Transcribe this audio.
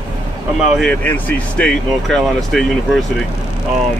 I'm out here at NC State, North Carolina State University.